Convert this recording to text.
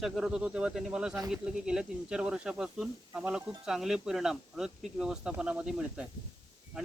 करत होतो तेव्हा त्यांनी मला सांगितलं की गेल्या 3-4 वर्षापासून आम्हाला खूप चांगले परिणाम हळद पीक व्यवस्थापनामध्ये मिळत आहेत.